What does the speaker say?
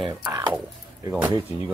Ow! They're gonna hit you.